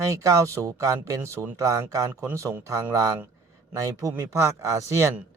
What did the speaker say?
ให้ก้าวสู่การเป็นศูนย์กลางการขนส่งทางรางในภูมิภาคอาเซียน